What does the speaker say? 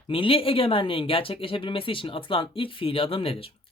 Milli egemenliğin gerçekleşebilmesi için atılan ilk fiili adım nedir?